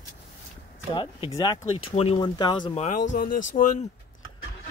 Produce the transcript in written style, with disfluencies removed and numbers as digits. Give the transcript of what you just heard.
It's got exactly 21,000 miles on this one.